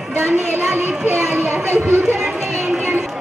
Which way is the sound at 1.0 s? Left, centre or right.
Right.